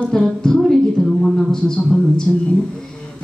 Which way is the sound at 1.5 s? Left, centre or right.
Centre.